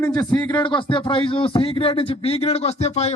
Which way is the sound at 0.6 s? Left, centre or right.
Centre.